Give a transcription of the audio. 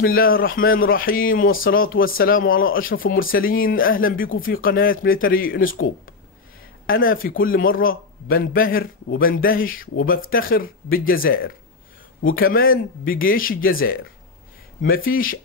بسم الله الرحمن الرحيم، والصلاة والسلام على أشرف المرسلين. أهلا بكم في قناة ميليتري انسكوب. أنا في كل مرة بنبهر وبندهش وبفتخر بالجزائر وكمان بجيش الجزائر. مفيش.